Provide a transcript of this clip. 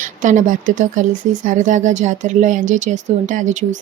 తన భర్తతో కలిసి సరదాగా జాతరలో ఎంజాయ్ చేస్తూ ఉంటే అది చూసి.